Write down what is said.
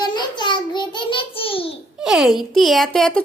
Chocolate এনেছি। এই তুই এত এত।